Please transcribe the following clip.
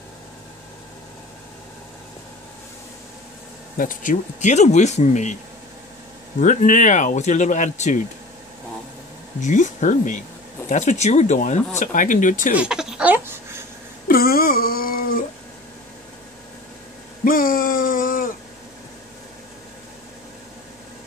That's what you... Get away from me. Right now, with your little attitude. You heard me. That's what you were doing, so I can do it too.